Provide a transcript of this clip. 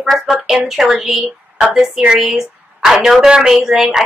First book in the trilogy of this series. I know they're amazing. I